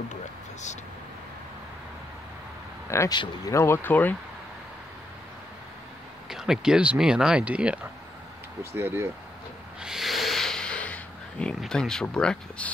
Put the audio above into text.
Breakfast. Actually, you know what, Corey? Kind of gives me an idea. What's the idea? Eating things for breakfast.